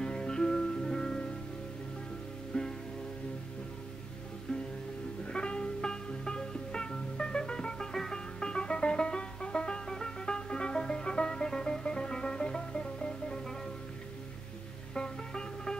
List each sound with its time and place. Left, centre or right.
0.0 s music: left
2.5 s music: left
5.2 s music: left
7.9 s music: centre
8.4 s music: left
9.8 s music: left
15.0 s music: left